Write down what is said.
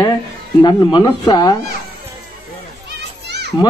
ನನ್ನ ಮನಸ್ಸ.